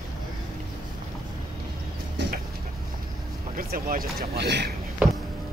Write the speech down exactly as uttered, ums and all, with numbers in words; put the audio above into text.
مگر ژےٚ واجس ژےٚ۔